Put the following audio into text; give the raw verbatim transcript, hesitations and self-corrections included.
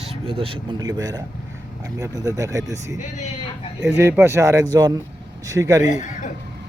প্রিয় দর্শক মণ্ডলী ভাইয়েরা, আমি আপনাদের দেখাইতেছি, এই যে এই পাশে আরেকজন শিকারী।